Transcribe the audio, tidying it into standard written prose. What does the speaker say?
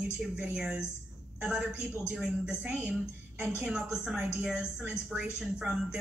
YouTube videos of other people doing the same and came up with some ideas, some inspiration from.